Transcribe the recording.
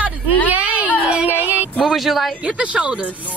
What would you like? Get the shoulders.